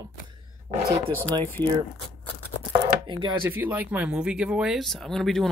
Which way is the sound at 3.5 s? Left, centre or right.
Right.